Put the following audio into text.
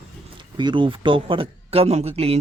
ഈ roof top അടക്കം നമുക്ക് ക്ലീൻ.